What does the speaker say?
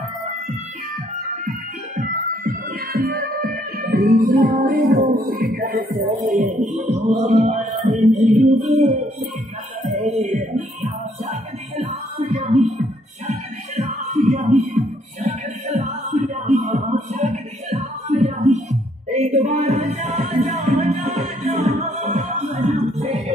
एक बार।